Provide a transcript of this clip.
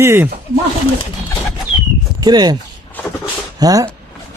কিরে? হ্যাঁ।